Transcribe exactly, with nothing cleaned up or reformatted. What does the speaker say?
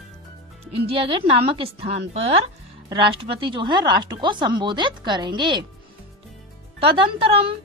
India gate नामक स्थान पर राष्ट्रपति जो है राष्ट्र को संबोधित करेंगे। तदनंतरम।